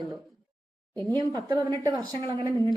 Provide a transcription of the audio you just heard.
ഇനിയും 10-18 വർഷങ്ങൾ അങ്ങനെ നീണ്ടു.